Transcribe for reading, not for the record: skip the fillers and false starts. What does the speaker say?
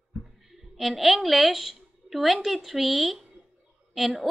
In English, 23. In